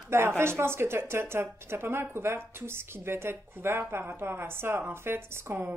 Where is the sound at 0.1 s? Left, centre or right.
Right.